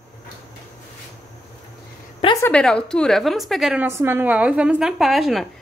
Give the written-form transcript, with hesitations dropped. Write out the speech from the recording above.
Para saber a altura, vamos pegar o nosso manual e vamos na página.